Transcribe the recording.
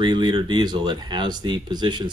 3-liter diesel that has the position.